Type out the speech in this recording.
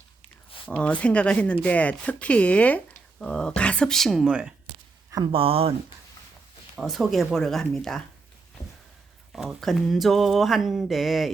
생각을 했는데 특히 가습식물 한번 소개해 보려고 합니다. 건조한데.